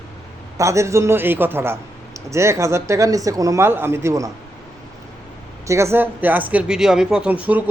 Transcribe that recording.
তাদের জন্য এই কথাটা যে 1000 টাকার নিচে কোনো মাল আমি দিব না, ঠিক আছে? তো আজকের ভিডিও আমি প্রথম শুরু।